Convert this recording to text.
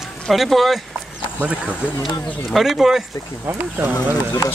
Odie boy. מה זה כבד? מה זה הדבר הזה? Odie boy. מה פתאום? מה זה?